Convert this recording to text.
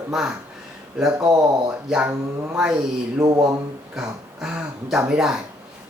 มาก แล้วก็ยังไม่รวมกับผมจำไม่ได้